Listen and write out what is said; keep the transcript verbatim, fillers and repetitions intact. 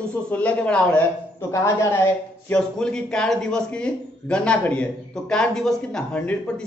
दो सौ सोलह के बराबर है। तो कहा जा रहा है कि स्कूल की कार्य दिवस की गणना करिए, तो कार्य दिवस कितना, हंड्रेड प्रतिशत।